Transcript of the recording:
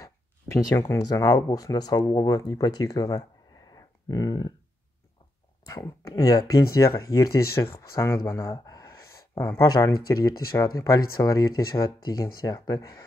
Пенсионкаңыздан алып, осында салуға болады ипотекаға. Иә, пенсияға ерте шықсаңыз, бана пожарниктер ерте шығады, полициялар ерте шығады деген сияқты.